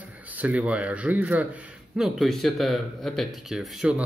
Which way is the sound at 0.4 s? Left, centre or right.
Centre.